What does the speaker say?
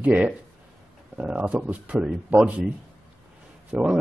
Get, I thought was pretty bodgy. So what I'm